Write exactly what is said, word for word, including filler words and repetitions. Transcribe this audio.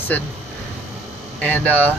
And uh,